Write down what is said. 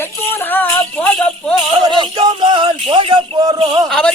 எங்கோ நான் போக போறோம். அவர் எங்கோ நான் போக போறோம். அவர்.